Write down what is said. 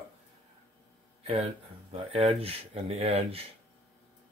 edge and the edge.